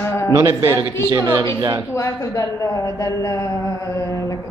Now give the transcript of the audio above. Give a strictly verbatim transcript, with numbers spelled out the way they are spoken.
Non è vero che ti sei meravigliato. Effettuato dal, dal,